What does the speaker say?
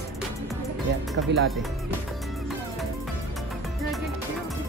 Yeah, coffee latte. Can I get two?